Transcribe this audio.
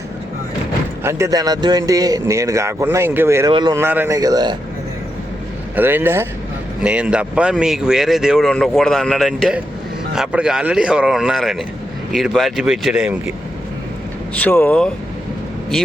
అంటే దాని అర్థం ఏంటి? నేను కాకుండా ఇంకా వేరే వాళ్ళు ఉన్నారనే కదా. అర్థమైందా? నేను తప్ప మీకు వేరే దేవుడు ఉండకూడదు అన్నాడంటే అప్పటికి ఆల్రెడీ ఎవరో ఉన్నారని వీడి పార్టీ పెట్టే టైంకి. సో.